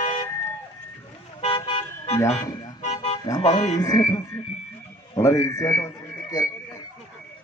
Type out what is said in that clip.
ഞാൻ വളരെ ഈസി ആയിട്ട് വന്ന് വീട്ടിൽ കയറി.